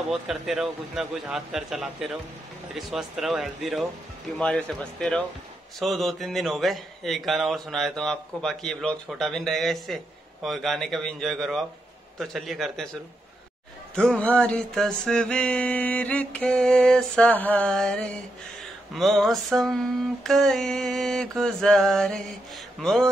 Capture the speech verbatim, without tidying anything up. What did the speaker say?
बहुत करते रहो, कुछ ना कुछ हाथ पैर चलाते रहो ताकि स्वस्थ रहो, हेल्दी रहो, बीमारियों से बचते रहो। सो दो तीन दिन हो गए, एक गाना और सुना देता हूँ आपको, बाकी ये ब्लॉग छोटा भी नहीं रहेगा इससे, और गाने का भी इंजॉय करो आप। तो चलिए करते हैं शुरू। तुम्हारी तस्वीर के सहारे मौसम कई गुजारे।